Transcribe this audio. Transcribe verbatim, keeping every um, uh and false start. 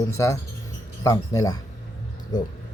Dun sa tank nila. Go.